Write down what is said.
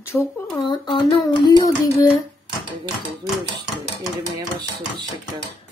Çok anne oluyor gibi. Evet, oluyor işte. Erimeye başladı şeker.